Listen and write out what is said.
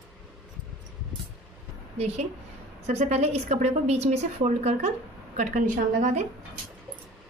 देखिए, सबसे पहले इस कपड़े को बीच में से फोल्ड कर कर कट का निशान लगा दें।